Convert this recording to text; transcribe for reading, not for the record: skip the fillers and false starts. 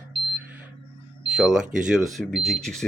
İnşallah gece yarısı bir cik cik.